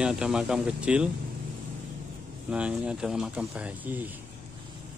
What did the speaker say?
Ini ada makam kecil. Nah, ini adalah makam bayi.